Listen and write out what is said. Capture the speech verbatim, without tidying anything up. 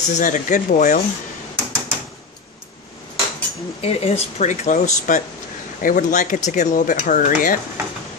This is at a good boil. It is pretty close, but I would like it to get a little bit harder yet.